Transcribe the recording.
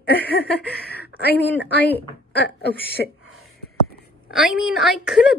I mean, oh shit. I mean, I could have